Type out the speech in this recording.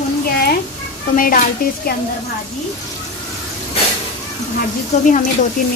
भुन गया है तो मैं डालती हूँ इसके अंदर भाजी। भाजी को भी हमें 2-3